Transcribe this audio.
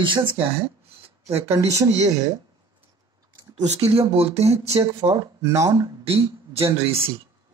Conditions क्या है? Condition ये है, तो उसके लिए हम बोलते हैं check for non degeneracy.